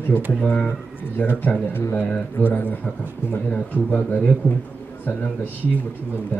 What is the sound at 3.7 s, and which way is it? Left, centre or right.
Speech, left.